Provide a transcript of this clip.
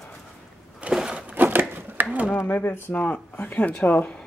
I don't know, maybe it's not. I can't tell.